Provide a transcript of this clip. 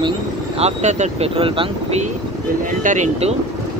After that petrol bunk, we will enter into.